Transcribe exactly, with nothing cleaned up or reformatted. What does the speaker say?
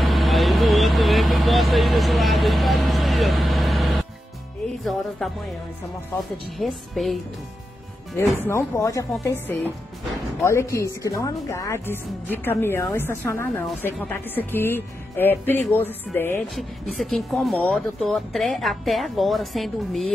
Aí no outro também, quem gosta aí desse lado aí, faz isso aí, ó. Seis horas da manhã, isso é uma falta de respeito. Meu, isso não pode acontecer. Olha aqui, isso aqui não é lugar de, de caminhão estacionar, não. Sem contar que isso aqui é perigoso acidente, isso aqui incomoda. Eu tô até, até agora sem dormir.